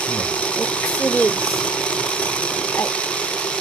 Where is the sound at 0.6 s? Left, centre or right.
Left.